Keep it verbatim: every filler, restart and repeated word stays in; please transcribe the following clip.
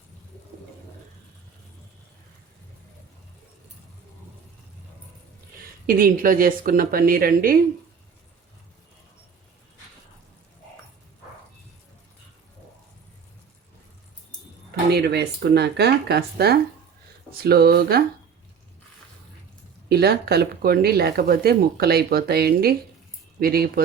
ఇది ఇంట్లో చేసుకున్న పన్నీర్ అండి. పన్నీర్ వేసుకున్నాక కాస్త స్లోగా ఇలా కలుపుకోండి, లేకపోతే ముక్కలు అయిపోతాయండి, విరిగిపో.